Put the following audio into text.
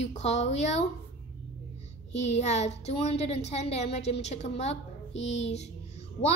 Lucario. He has 210 damage. Let me check him up. He's